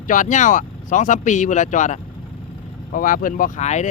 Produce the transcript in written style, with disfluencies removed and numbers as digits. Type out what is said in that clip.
จอดยาวอ่ะ2-3 ปีพุ่นละจอดอ่ะ เพราะว่าเพิ่นบ่ขายเด้.